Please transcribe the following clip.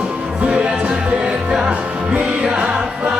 Fui a giacheta, mia.